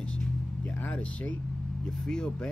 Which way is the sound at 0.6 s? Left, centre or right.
Left.